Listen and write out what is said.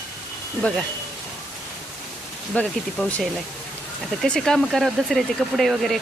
बघा बघा किती पाऊस यायलाय. आता कसे कामं करावं, दसऱ्याचे कपडे वगैरे.